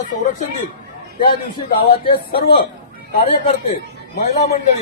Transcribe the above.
संरक्षण देईल त्या दिवशी गावाचे सर्व कार्यकर्ते, महिला मंडळी.